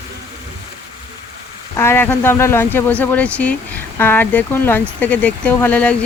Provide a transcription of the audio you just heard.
আর এখন তো আমরা লঞ্চে বসে পড়েছি। আর দেখুন লঞ্চ থেকে দেখতেও ভালো লাগছে।